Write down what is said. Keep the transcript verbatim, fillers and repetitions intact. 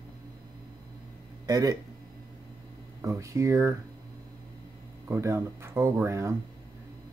Edit, go here, go down to program.